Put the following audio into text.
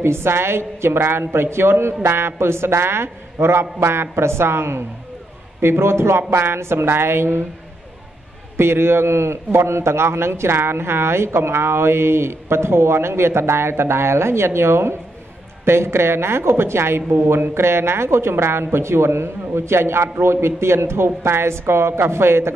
ពិសេសចម្រើនប្រជជនដាពឹស្ដារាប់បាតប្រសង់ ពីព្រោះធ្លាប់បានសម្ដែងពីរឿងបុណ្យទាំងអស់ហ្នឹងច្រើនហើយ កុំឲ្យពធហ្នឹងវាដដែលដដែលណាញាតិញោម។ ទេសក្រែណាក៏បច្ច័យ4 ក្រែណាក៏ចម្រើនបជន ចេញអត់រួចពីទៀនធូបតែស្ករកាហ្វេទឹក។